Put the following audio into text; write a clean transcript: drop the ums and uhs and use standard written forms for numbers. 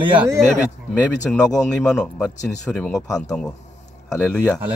Maybe chwng nogo wngwi mano, but chini surimungo phan tongo. Hallelujah.